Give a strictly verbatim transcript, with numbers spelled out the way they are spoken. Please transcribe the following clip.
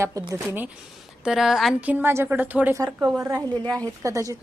या पद्धतीने. तर आणखीन माझ्याकडं थोडेफार कवर राहिलेले आहेत कदाचित.